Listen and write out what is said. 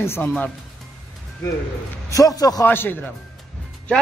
İnsanlardır. Çox-çox xahiş edirəm.